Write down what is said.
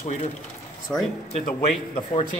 Sweeter? Sorry? Did the weight, the 14